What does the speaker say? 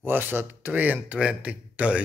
Was dat 22.000.